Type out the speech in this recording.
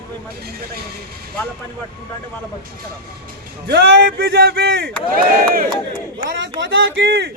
20 మంది ముంగట అయ్యింది. వాళ్ళ పని పట్టుకుంటా అంటే వాళ్ళ బతుకుతారు. జై బీజేపీ, భారత్ మాతా కీ.